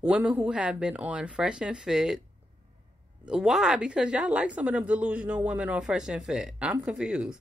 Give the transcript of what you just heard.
Women who have been on Fresh and Fit. Why? Because y'all like some of them delusional women on Fresh and Fit. I'm confused.